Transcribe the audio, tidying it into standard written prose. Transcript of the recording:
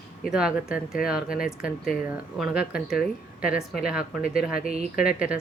ಇದು ಆಗುತ್ತೆ ಅಂತೇಳಿ ಆರ್ಗನೈಸ್ಕಂತ ಒಣಗಕ್ಕಂತೇಳಿ ಟೆರೆಸ್ ಮೇಲೆ ಹಾಕ್ಕೊಂಡಿದ್ದೀರಿ. ಹಾಗೆ ಈ ಕಡೆ ಟೆರೆಸ್.